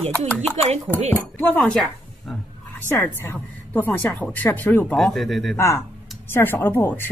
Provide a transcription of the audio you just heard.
也就一个人口味了，多放馅儿，馅儿才好，多放馅儿好吃，皮儿又薄。对。啊，馅儿少了不好吃。